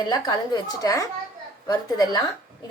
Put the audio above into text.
எல்லாம் கலந்து வச்சுட்டேன் வறுத்ததெல்லாம்.